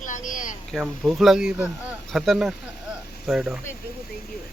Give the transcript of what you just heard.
લાગે. કેમ, ભૂખ લાગી તને? ખતરનાક. તો હેડો. પેટ ભેગું થઈ ગયું.